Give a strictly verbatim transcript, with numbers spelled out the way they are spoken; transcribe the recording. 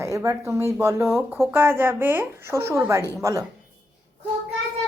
এবার তুমি বলো, খোকা যাবে শ্বশুর বাড়ি, বলো। খোকা।